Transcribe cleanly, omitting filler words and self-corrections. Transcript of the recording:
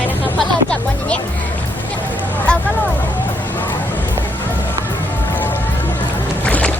นะคะเพราะเราจับบอลอย่างเงี้ย เราก็ลอย